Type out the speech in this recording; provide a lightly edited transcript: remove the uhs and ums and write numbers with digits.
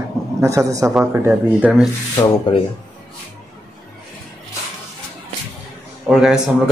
अच्छा से सफा कर दिया, अभी इधर में थोड़ा वो करेगा। और गाइस हम लोग।